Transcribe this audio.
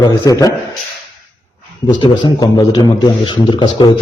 হয়েছে এটা, বুঝতে পারছেন। কম বাজেটের মধ্যে আমরা সুন্দর কাজ করে।